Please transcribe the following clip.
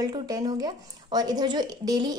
To 10 हो गया। और इधर जो डेली